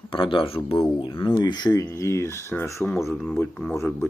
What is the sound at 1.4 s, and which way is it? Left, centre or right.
Speech, left.